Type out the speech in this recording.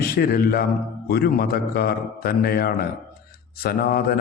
മനുഷ്യരെല്ലാം ഒരു മതക്കാർ തന്നെയാണ്. സനാതന.